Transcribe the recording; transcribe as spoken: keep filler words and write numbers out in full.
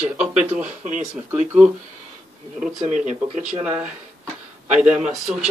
Opět jsme v kliku, ruce mírně pokrčené a jdeme současně.